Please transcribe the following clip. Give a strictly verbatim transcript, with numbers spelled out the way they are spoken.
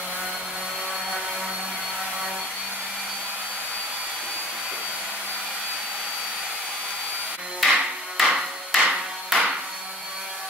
(no speech)